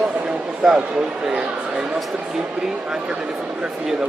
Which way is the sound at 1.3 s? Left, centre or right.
Centre.